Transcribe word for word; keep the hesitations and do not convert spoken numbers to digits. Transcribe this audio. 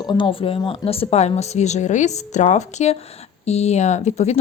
Оновлюємо, насипаємо свіжий рис, травки і, відповідно,